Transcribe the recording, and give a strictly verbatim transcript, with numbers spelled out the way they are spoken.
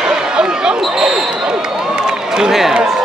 Two hands.